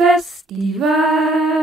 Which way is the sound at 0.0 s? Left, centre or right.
Centre.